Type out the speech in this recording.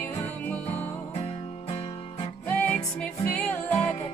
You move makes me feel like I